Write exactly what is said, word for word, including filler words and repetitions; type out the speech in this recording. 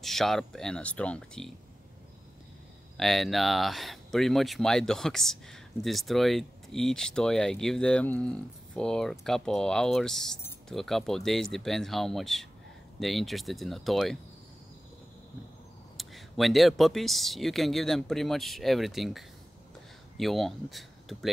sharp and a strong teeth. And, uh, pretty much my dogs destroyed each toy I give them for a couple of hours to a couple of days, depends how much they're interested in a toy. When they're puppies, you can give them pretty much everything you want to play.